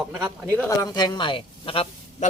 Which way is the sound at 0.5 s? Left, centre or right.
Centre.